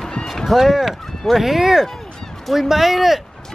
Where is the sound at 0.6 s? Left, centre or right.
Centre.